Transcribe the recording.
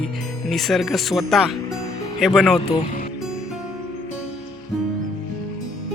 निसर्ग स्वतः हे बनवतो.